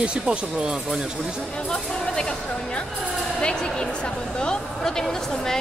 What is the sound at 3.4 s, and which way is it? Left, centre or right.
A woman's voice, centre.